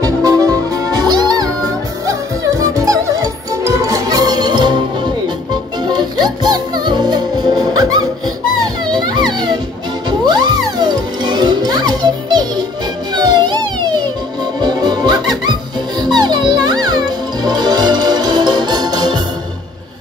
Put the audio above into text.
Hello! Bonjour à tous! Bonjour tout le monde! Oh là là! Wow! Magnifique! Oui! Oh là là!